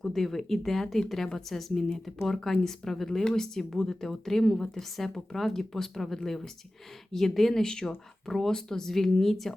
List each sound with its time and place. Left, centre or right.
0.0 s speech: centre
7.6 s speech: centre